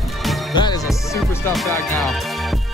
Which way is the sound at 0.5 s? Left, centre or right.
Centre.